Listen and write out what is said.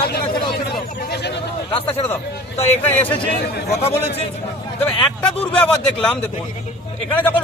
রাস্তা ছেড়ে দাও। তা এখানে এসেছি, কথা বলেছি, তবে একটা দুর্ব্যবহার দেখলাম। দেখুন, এখানে যখন